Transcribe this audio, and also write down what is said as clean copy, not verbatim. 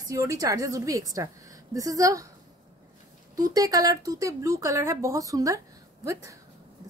COD charges would be extra. This is a तूते colour, तूते blue colour है, बहुत सुंदर, with.